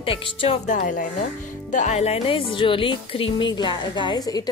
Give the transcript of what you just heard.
Texture of the eyeliner. The eyeliner is really creamy, guys. It